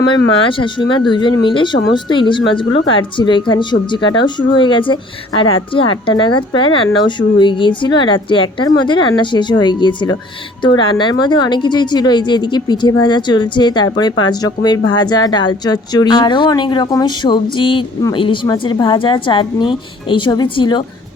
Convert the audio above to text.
আমার মা শাশুড়ি মা দুজন মিলে সমস্ত ইলিশ মাছগুলো কাটছিল। এখানে সবজি কাটাও শুরু হয়ে গেছে। আর রাত্রি 8টা নাগাদ প্রায় রান্নাও শুরু হয়ে গিয়েছিল। আর রাত্রি 1টার মধ্যে রান্না শেষ হয়ে গিয়েছিল। তো রান্নার মধ্যে অনেক কিছুই ছিল। এই যে এদিকে পিঠে ভাজা চলছে, তারপরে 5 রকমের ভাজা, ডাল চচ্চড়ি, আরও অনেক রকমের সবজি, ইলিশ মাছের ভাজা, চাটনি এইসবই ছিল।